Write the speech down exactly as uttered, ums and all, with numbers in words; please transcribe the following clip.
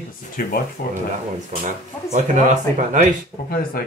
This is too much foreplay. Oh, that one's gone out. What is Why can I not sleep at night? Foreplay is like.